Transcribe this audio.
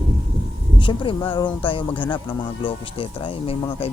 Siyempre, marunong tayo maghanap ng mga glowfish tetra. May mga kaibigan.